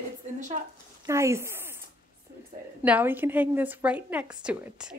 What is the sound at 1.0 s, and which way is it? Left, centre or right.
Speech, centre.